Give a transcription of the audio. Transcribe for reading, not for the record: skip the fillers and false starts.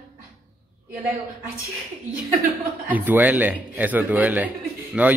Y yo le hago, y ya no. Y duele, eso duele. No.